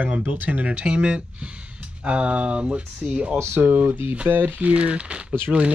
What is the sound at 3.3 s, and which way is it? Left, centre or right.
Speech, right.